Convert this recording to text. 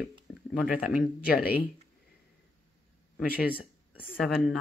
Wonder if that means jelly, which is 7.